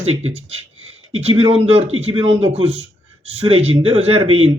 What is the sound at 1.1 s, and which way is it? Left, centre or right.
A man's voice, right.